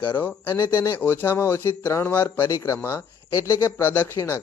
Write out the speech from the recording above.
કરો અને તેને ઓછામાં ઓછી 3 વાર પરિક્રમા એટલે કે પ્રદક્ષિણા.